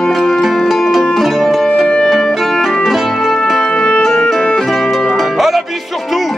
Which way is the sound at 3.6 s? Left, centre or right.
Centre.